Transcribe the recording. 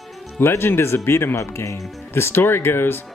Legend is a beat-em-up game. The story goes,